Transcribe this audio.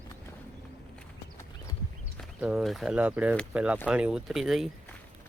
તો ચાલો, આપણે પહેલાં પાણી ઉતરી જઈએ.